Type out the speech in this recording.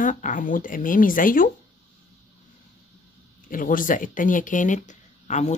عمود امامي زيه. الغرزة التانية كانت عمود.